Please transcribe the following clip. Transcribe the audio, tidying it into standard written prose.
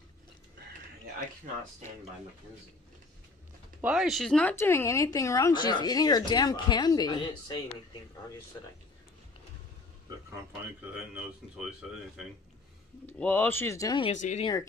Yeah, I cannot stand by Mackenzie. Why? She's not doing anything wrong. She's eating her damn candy. I didn't say anything. I just said I. That's kind of funny because I didn't notice until he said anything. Well, all she's doing is eating her.